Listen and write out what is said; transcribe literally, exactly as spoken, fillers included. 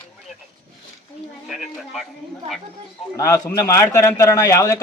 ಅಣ್ಣ, ಸುಮ್ಮನೆ ಮಾಡ್ತಾರೆ ಅಂತಾರಣ್ಣ ಯಾವುದೇ.